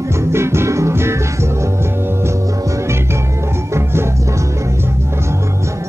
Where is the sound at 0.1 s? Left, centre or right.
Right.